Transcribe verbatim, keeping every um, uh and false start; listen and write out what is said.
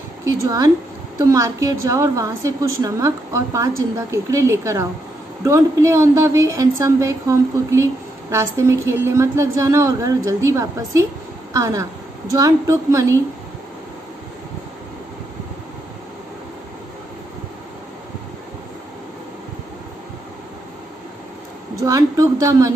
कि जॉन तुम मार्केट जाओ और वहाँ से कुछ नमक और पांच जिंदा केकड़े लेकर आओ। Don't play on the way and come back home quickly. रास्ते में खेलने मत लग जाना और घर जल्दी वापस ही आना। John took money John took the money.